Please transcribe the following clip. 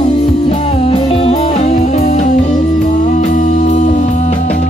To tell her.